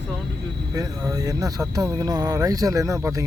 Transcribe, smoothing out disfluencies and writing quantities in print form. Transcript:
என்ன சத்தம் இருக்குன்னா, ரைட் சைடில் என்ன பார்த்தீங்க.